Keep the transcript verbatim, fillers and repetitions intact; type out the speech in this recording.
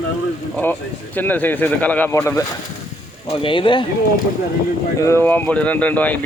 ஓ, சின்ன சைஸ் இது, கலக்கா போட்டது. ஓகே, இது? இது ஓம்படி ரெண்டு. இது ஓம்பொடி ரெண்டு ரெண்டு வாங்கிட்டீங்க.